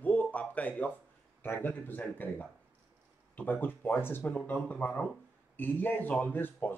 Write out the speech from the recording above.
वो आपका area of triangle represent करेगा। तो मैं कुछ पॉइंट्स इसमें नोट डाउन करवा रहा हूं। Area is always positive.